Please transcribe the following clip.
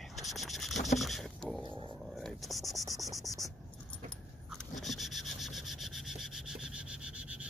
Good boy.